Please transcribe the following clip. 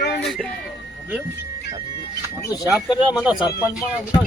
આટલું સાફ કરી દે, મને તો સરપંચમાં.